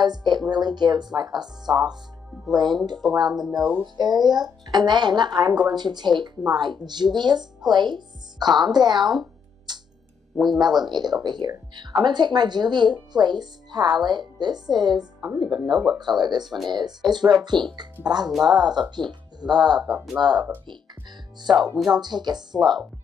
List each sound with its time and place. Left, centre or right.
0.0 s speech: right
2.5 s speech: right
3.0 s speech: centre
3.9 s speech: right
9.7 s a sound: right
10.3 s speech: centre
10.6 s speech: right
15.6 s speech: centre
16.0 s speech: right
18.3 s speech: centre
18.6 s speech: right
21.5 s speech: centre
21.9 s speech: right
22.6 s speech: centre